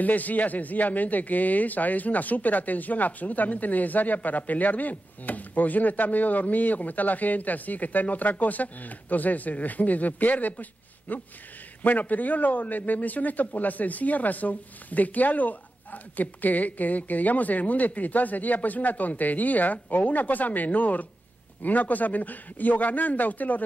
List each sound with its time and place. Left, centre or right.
0.0 s a man's voice: left